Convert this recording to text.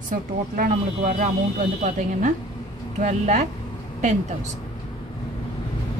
So டோட்டலாக நம்மளுக்கு வர்ற அமௌண்ட் வந்து பார்த்தீங்கன்னா 12,10,000.